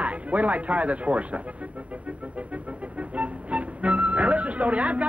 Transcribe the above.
Wait till I tie this horse up. Now, listen, Stoney, I've got